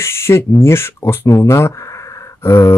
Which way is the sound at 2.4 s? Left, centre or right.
Left.